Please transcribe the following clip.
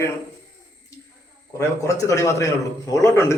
കുറച്ച് തൊടി മാത്രമേ ഉള്ളൂ, മുകളിലോട്ടുണ്ട്.